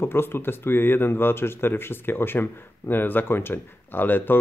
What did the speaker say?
Po prostu testuje 1, 2, 3, 4, wszystkie 8 zakończeń. Ale to